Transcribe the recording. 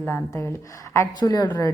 ಅಂತ ಹೇಳಿ. ಆ್ಯಕ್ಚುಲಿ ಅವಳು.